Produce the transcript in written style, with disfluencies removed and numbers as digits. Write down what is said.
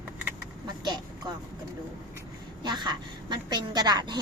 มาแกะกล่องกันดู เนี่ยค่ะ มันเป็นกระดาษ